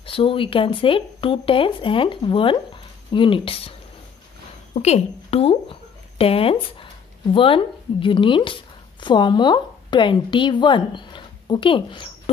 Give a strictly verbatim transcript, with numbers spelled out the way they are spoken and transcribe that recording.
So we can say two tens and one units. Okay, two tens, one units form a twenty-one. Okay.